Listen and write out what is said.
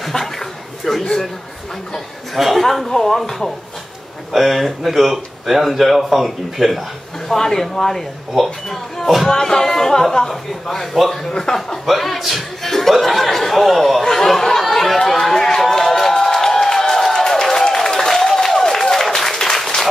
有医生，uncle。 Uncle。那个，等一下人家要放影片啦。花莲，花莲。我花高，花高。我，哦。